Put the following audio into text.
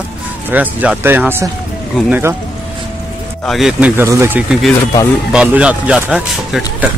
तो जाते हैं यहाँ से घूमने का। आगे इतने गर्द देखिए, क्योंकि इधर बालू जाता है, फिर।